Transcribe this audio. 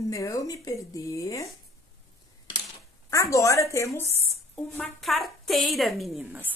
Não me perder. Agora temos uma carteira, meninas.